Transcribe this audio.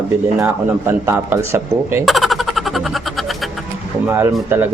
Bili na ako ng pantapal sa puke. Kung mahal mo talaga.